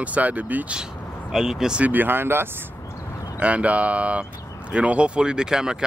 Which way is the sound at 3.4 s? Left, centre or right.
Centre.